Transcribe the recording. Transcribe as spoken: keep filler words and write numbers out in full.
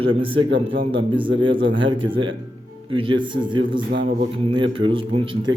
Hocam Instagram kanalından bizlere yazan herkese ücretsiz yıldızname bakımını yapıyoruz. Bunun için tek